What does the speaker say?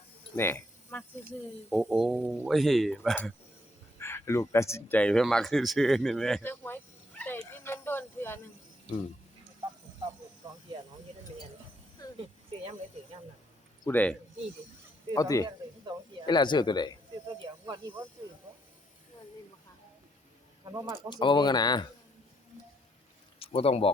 แน่ มักซื่อๆ โอ้ โอ้ย ลูกตัดสินใจไปมักซื่อๆ นี่แม่ แต่หวยใต้ดินมันโดนเทื่อหนึ่ง ปั๊บปั๊บสองเทื่อเนาะ เฮ็ดให้แม่น ซื้อยามใดถืกยามนั้น ผู้ใด นี่ดิ เอาติ ซื้อสองเทื่อ สองเทื่อ อีหล่าซื้อตัวใด ซื้อตัวเดียว งวดนี้บ่ซื้อบ่ งวดนี้บ่ค่ะ คันบ่มักบ่ซื้อ เอามาเบิ่งกันนะ บ่ต้องบอก